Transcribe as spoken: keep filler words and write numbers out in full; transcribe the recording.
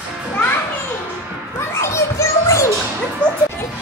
Daddy, what are you doing? Let's go to